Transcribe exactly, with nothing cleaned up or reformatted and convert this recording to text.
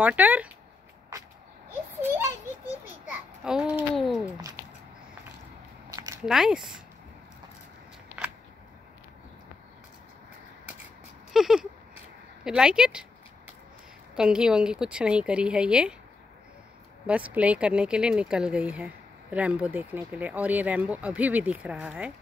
Water? Oh, nice. You like it? कंघी वंघी कुछ नहीं करी है ये, बस प्ले करने के लिए निकल गई है रैम्बो देखने के लिए। और ये रैम्बो अभी भी दिख रहा है।